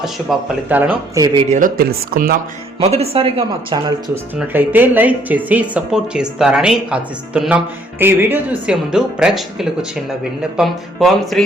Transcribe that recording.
అశుభ ఫలితాలను ఈ వీడియోలో తెలుసుకుందాం. మొదటిసారిగా మా ఛానల్ చూస్తున్నట్లయితే లైక్ చేసి సపోర్ట్ చేస్తారని ఆశిస్తున్నాం. ఈ వీడియో చూసే ముందు ప్రేక్షకులకు చిన్న విన్నపం. ఓం శ్రీ